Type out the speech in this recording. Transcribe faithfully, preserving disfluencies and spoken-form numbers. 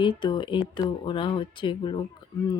তো এই তো ওরা হচ্ছে এগুলো।